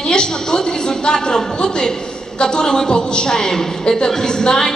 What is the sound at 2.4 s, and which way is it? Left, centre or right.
A woman's voice, left.